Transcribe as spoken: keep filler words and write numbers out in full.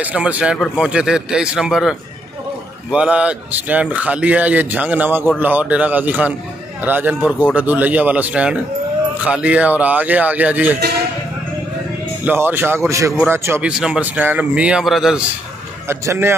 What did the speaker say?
इस number stand पर पहुंचे थे। तेईस नंबर वाला स्टैंड खाली है। ये झंग नवाकोट लाहौर डेरा गाजी खान राजनपुर कोट अदू लैया वाला स्टैंड खाली है। और आगे आ गया जी लाहौर शाहकोट शेखपुरा चौबीस नंबर स्टैंड मियाँ ब्रदर्स अजन्या।